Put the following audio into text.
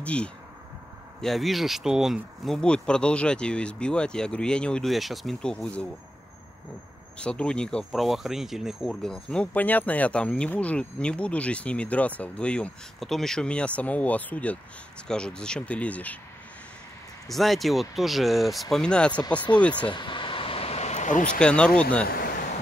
Я вижу, что он, ну, будет продолжать ее избивать. Я говорю, я не уйду, я сейчас ментов вызову. Сотрудников правоохранительных органов. Ну, понятно, я там не буду же с ними драться вдвоем. Потом еще меня самого осудят, скажут, зачем ты лезешь. Знаете, вот тоже вспоминается пословица русская народная.